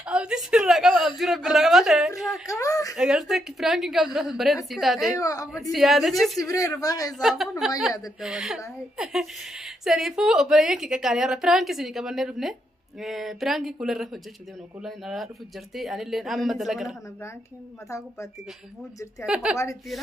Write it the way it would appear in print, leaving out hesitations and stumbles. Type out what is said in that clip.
Abdii sirraa qaba, abdii rabbi irraa qaba ta'e. Agartee piraankiin qabu dura bareeda sii taate. Si yaadachiisa. Si biree rufaa keessaa funumaa yaadadda wallaahi. Saniifuu obboleeyyan kee qaqqaalii har'a piraankii isinii qabannee dhufne. Piraankii kuularra hojjechuu deemnu, kuulaan alaa dhufu jirti. Anillee amma dalagarra. Kana piraankiin mataa gubbaatti gabbubuu jirti. Ani kophaan itti.